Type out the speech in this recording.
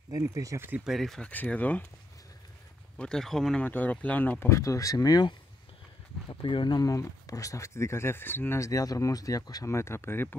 Δεν υπήρχε αυτή η περίφραξη εδώ, οπότε ερχόμουν με το αεροπλάνο από αυτό το σημείο, θα πηγαινόμουν προς αυτή την κατεύθυνση, ένας διάδρομος 200 μέτρα περίπου.